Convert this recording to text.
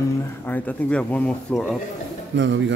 All right, I think we have one more floor up. No, we got.